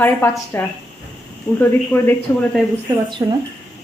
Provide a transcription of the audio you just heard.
5:30, উল্টো দিক করে দেখছো বলে তাই বুঝতে পারছো না।